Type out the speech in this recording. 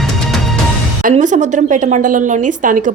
అనుమసముద్రంపేట మండలంలోని స్థానిక